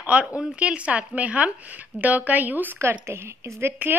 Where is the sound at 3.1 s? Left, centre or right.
Right.